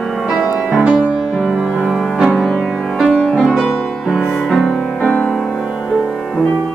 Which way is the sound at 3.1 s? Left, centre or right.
Centre.